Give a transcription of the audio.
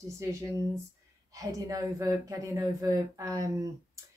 decisions, heading over, getting over.